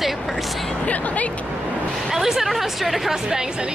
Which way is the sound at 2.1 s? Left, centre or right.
Centre.